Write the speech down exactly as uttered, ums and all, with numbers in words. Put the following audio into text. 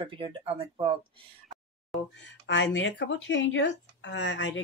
Contributed on the quilt. I made a couple changes. Uh, I did.